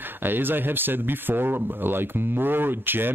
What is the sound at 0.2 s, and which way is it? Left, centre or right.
Speech, right.